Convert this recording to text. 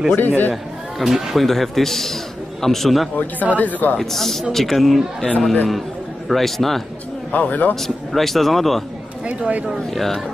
What is it? I'm going to have this amsu na. Oh, it's chicken and rice na. Oh, hello. Rice ta zanga do. Yeah.